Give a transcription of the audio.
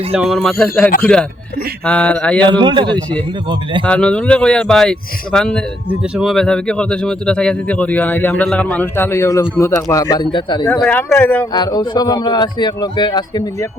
দিলাম, আমার মাথা ঘুরা। আর আইয়া রয়েছে। আর নজরুলে কই আর ভাই, পান দিতে সময়, বেচা বিক্রি করতে সময় তোরা চাইয়া চিতি করিও, নাইলে আমরা লাগার মানুষটা লইয়া বলে হুতনো থাকবা বারিন্দা চারিন্দা। আর ও সব আমরা আছি একলগে আজকে মিলিয়ে।